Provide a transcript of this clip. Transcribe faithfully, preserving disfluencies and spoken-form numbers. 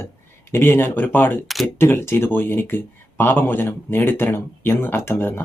നബിയെ, ഞാൻ ഒരുപാട് തെറ്റുകൾ ചെയ്തു പോയി, എനിക്ക് പാപമോചനം നേടിത്തരണം എന്ന് അർത്ഥം വരുന്ന.